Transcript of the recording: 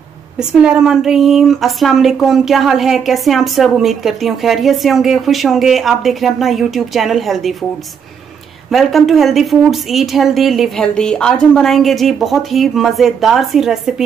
बिस्मिल्लाहिर्रहमानिर्रहीम। अस्सलाम वालेकुम, क्या हाल है, कैसे हैं आप सब? उम्मीद करती हूँ खैरियत से होंगे, खुश होंगे। आप देख रहे हैं अपना YouTube channel healthy foods. Welcome to healthy foods, eat healthy live healthy. आज हम बनाएंगे जी बहुत ही मज़ेदार सी रेसिपी।